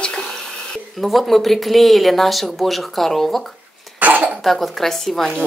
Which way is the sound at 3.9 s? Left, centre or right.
Right.